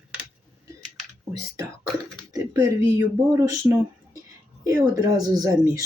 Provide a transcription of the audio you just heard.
Ось так. Тепер вію борошно і одразу замішую.